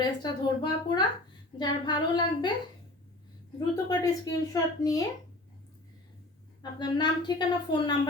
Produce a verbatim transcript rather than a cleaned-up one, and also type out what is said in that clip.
ড্রেসটা ধরবো আপুরা। যার ভালো লাগবে দ্রুত করে স্ক্রিনশট নিয়ে আপনার নাম, ঠিকানা, ফোন নাম্বার।